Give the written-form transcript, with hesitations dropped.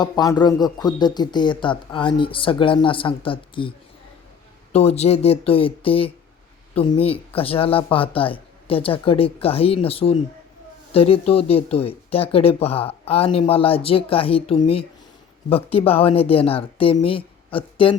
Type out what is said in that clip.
पांडुरंग खुद्द तिथे येतात आणि सगळ्यांना सांगतात की तो जे देतोय ते तुम्ही कशाला पाहताय? त्याच्याकडे काही नसून तरी तो देतोय त्याकडे पहा. आणि मला जे काही तुम्ही भक्तिभावाने देणार ते मी अत्यंत.